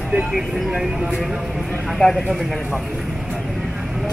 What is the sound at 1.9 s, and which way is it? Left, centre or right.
Speech, centre.